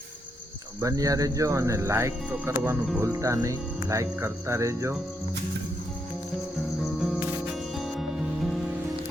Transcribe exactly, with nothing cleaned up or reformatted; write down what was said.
તો બન્યા રહેજો અને લાઈક તો કરવાનું ભૂલતા નહીં, લાઈક કરતા રહેજો.